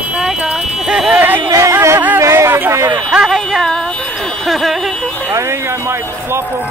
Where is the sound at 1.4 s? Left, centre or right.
Right.